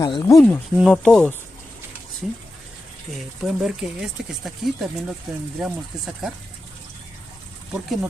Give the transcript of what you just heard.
Algunos, no todos, ¿sí? Pueden ver que este que está aquí también lo tendríamos que sacar porque no